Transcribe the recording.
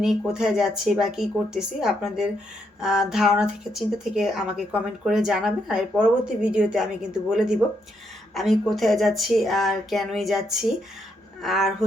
কোথায় যাচ্ছি বা কী করতেছি আপনাদের ধারণা থেকে, চিন্তা থেকে আমাকে কমেন্ট করে জানাবেন। আর এর পরবর্তী ভিডিওতে আমি কিন্তু বলে দিব আমি কোথায় যাচ্ছি আর কেনই যাচ্ছি। আর।